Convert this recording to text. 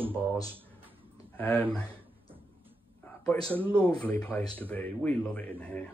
Bars. But it's a lovely place to be. We love it in here.